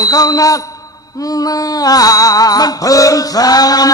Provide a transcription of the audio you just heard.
เขานักหนา มันเพิ่มสาม